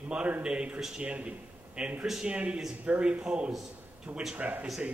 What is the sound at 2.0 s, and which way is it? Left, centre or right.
Speech, centre.